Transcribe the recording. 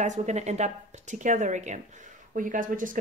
Guys were going to end up together again, or you guys were just